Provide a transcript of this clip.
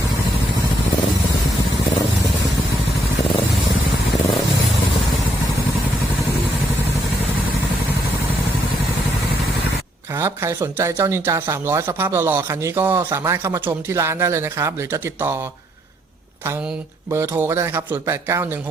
ครับ ใครสนใจเจ้านินจา 300 สภาพหล่อๆ คันนี้ก็สามารถเข้ามาชมที่ร้านได้เลยนะครับ หรือจะติดต่อ ทางเบอร์โทรก็ได้นะครับ 089 1